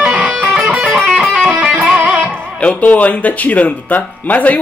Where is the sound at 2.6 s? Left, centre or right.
Left.